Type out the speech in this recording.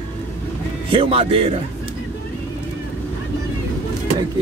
Rio Madeira. Aqui.